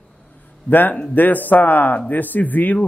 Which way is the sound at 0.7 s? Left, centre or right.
Left.